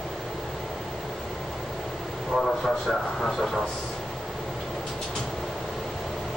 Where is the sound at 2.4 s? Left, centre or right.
Centre.